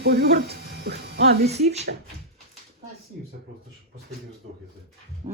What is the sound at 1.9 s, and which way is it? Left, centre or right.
Speech, right.